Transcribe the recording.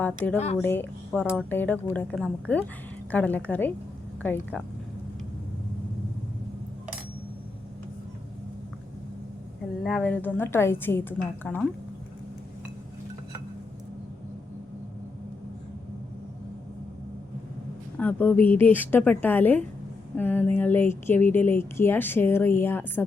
ചപ്പാത്തിയുടെ കൂടെ പൊറോട്ടയുടെ കൂടെയൊക്കെ നമുക്ക് കടലക്കറി കഴിക്കാം. എല്ലാവരും ഇതൊന്ന് ട്രൈ ചെയ്ത് നോക്കണം. അപ്പോൾ വീഡിയോ ഇഷ്ടപ്പെട്ടാൽ നിങ്ങൾ ലൈക്ക് ചെയ്യുക, വീഡിയോ ലൈക്ക് ചെയ്യുക, ഷെയർ ചെയ്യുക.